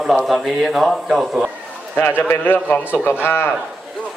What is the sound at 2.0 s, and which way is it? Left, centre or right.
Speech, left.